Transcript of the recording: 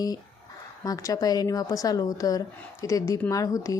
मागच्या पायऱ्यांनी वापस आलो तर तिथे दीपमाळ होती.